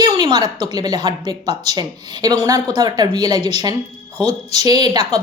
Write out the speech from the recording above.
উনি মারাত্মক লেভেলে হার্টব্রেক পাচ্ছেন এবং ওনার কোথাও একটা রিয়েলাইজেশন হচ্ছে। ডাক।